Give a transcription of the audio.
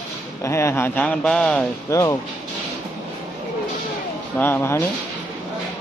ไปให้อาหารช้างกันไปเร็ว มา มาทางนี้